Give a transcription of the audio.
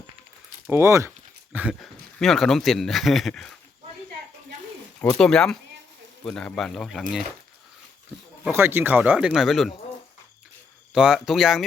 โอ้ มีหอดขนมเส้น โอ้ต้มยำ พุ่นนะครับบ้านเราหลังนี้ บ่ค่อยกินข้าวดอกเด็กน้อยวัยรุ่น ตัวถุงยางมี